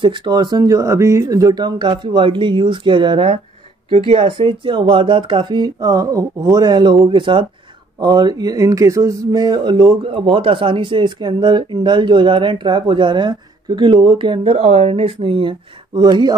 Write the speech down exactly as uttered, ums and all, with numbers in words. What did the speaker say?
Sextortion जो अभी जो टर्म काफ़ी वाइडली यूज़ किया जा रहा है, क्योंकि ऐसे वारदात काफ़ी हो रहे हैं लोगों के साथ और इन केसेस में लोग बहुत आसानी से इसके अंदर इंडल्ज हो जा रहे हैं, ट्रैप हो जा रहे हैं, क्योंकि लोगों के अंदर अवेयरनेस नहीं है। वही।